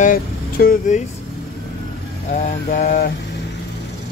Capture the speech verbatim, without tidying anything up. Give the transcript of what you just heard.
Uh, two of these, and uh,